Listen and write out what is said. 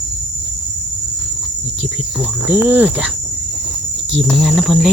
นี่เก็บเห็ดปวกเด้อจ้ะ ได้กีบในงานน้ำเพิ่นแล